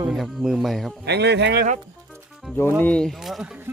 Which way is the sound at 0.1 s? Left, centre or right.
Centre.